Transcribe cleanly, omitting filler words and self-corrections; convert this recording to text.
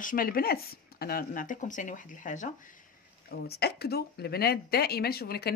الرشمه البنات، أنا نعطيكم ثاني واحد الحاجة وتاكدوا البنات دائما، شوفوني.